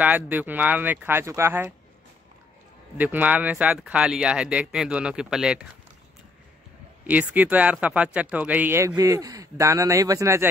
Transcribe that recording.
शायद दीप कुमार ने खा चुका है, दीप कुमार ने शायद खा लिया है। देखते हैं दोनों की प्लेट। इसकी तो यार सफा चट हो गई, एक भी दाना नहीं बचना चाहिए।